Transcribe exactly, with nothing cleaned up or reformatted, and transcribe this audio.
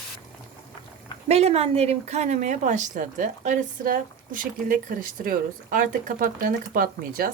Melemenlerim kaynamaya başladı. Ara sıra bu şekilde karıştırıyoruz. Artık kapaklarını kapatmayacağız.